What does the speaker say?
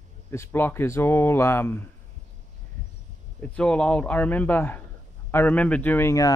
This block is all, it's all old. I remember doing